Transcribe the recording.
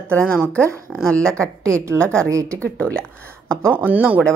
അത്ര നമുക്ക് നല്ല കട്ടിയായിട്ടുള്ള കറിയായിട്ട് കിട്ടില്ല. അപ്പോൾ ഒന്നും കൂടെ.